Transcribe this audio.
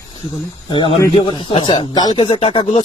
আমার ভিডিও করতেছো? আচ্ছা, কালকে যে টাকাগুলো।